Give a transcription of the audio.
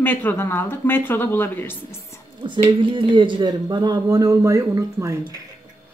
Metrodan aldık. Metroda bulabilirsiniz. Sevgili izleyicilerim, bana abone olmayı unutmayın.